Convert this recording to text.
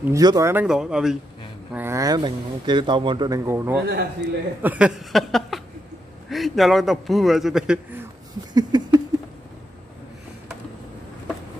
Iya to eneng to tapi. Eneng mungkin tau mondok ning kono. Nyolong tebu maksudnya.